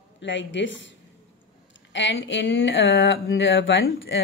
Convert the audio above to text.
Like this. And in one